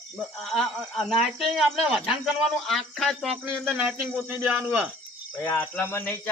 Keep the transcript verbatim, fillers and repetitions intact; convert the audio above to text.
આ- આ- આ નાઇટિંગ આપણે વધાન કરવાનું, આખા ચોકની અંદર નાઇટિંગ ગોઠવી દેવાનું હોય. ભાઈ, આટલામાં નહીં.